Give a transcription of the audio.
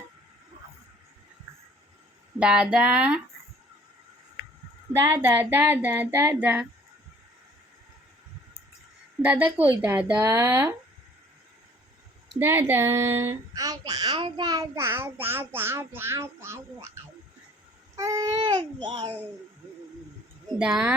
দাদা দাদা দাদা দাদা দাদা কই? দাদা দাদা দা।